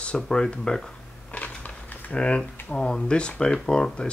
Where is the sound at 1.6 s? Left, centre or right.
Left.